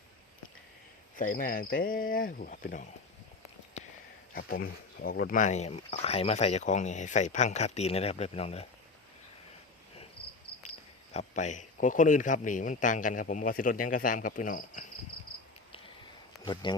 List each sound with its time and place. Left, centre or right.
1.1 s speech: left
3.8 s a sound: left
4.4 s speech: left
10.6 s speech: left